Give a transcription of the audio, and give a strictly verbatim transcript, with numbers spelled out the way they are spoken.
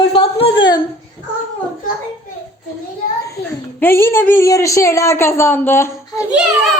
Golf atmadın. Ama kaybettim. Ela. Ve yine bir yarışı Ela kazandı. Hadi.